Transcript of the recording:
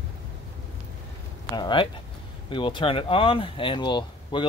All right, we will turn it on and we'll wiggle